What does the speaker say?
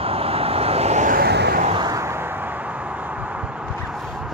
(no speech)